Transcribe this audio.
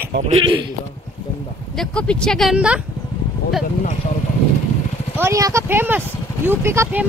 देखो पीछे गंदा और गन्ना चारों तरफ। और यहाँ का फेमस, यूपी का फेमस।